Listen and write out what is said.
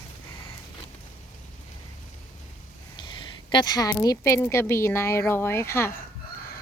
กระถางนี้เป็นกระบี่นายร้อยค่ะ